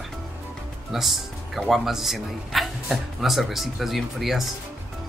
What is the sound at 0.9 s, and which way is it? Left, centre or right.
Speech, centre.